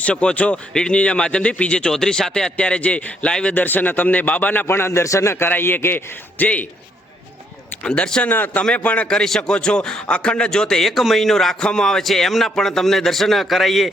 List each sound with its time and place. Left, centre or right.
0.0 s a man's voice: left
0.7 s a man's voice: centre
0.9 s a man's voice: left
1.9 s speech: centre
2.6 s a man's voice: left
3.5 s a man's voice: left
4.6 s a man's voice: left
5.3 s a man's voice: left
6.4 s a man's voice: left
7.9 s a man's voice: left
8.7 s a man's voice: left
9.5 s a man's voice: left; by 11.5 s centre
11.6 s a man's voice: centre
12.0 s a man's voice: centre